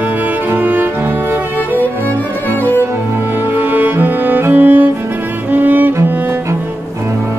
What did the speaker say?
(no speech)